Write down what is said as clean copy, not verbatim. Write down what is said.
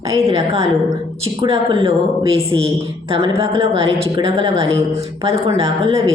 5 రకాలు చిక్కుడాకుల్లో వేసి తమలపాకులో కానీ చిక్కుడాకులో కానీ 11 ఆకుల్లో.